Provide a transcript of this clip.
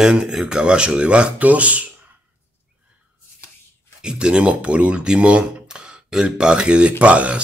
El caballo de bastos. Y tenemos por último el paje de espadas.